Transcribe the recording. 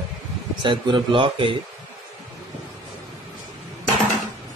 शायद पूरा ब्लॉक है ये।